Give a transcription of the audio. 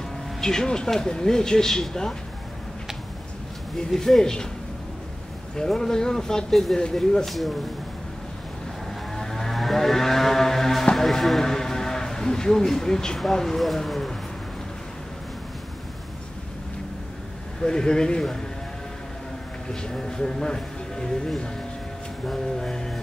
Ci sono state necessità di difesa e allora venivano fatte delle derivazioni dai fiumi. I fiumi principali erano quelli che venivano, che si erano formati e venivano dal